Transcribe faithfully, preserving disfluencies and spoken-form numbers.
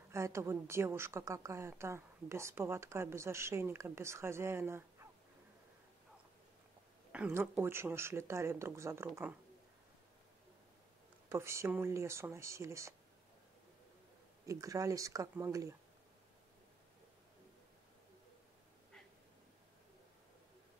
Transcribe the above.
А это вот девушка какая-то, без поводка, без ошейника, без хозяина. Ну, очень уж летали друг за другом. По всему лесу носились. Игрались как могли.